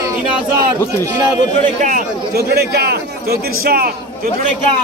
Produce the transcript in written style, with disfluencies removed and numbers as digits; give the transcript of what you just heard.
3000, 3000 14 টাকা, 14 টাকা, 3400, 14 টাকা।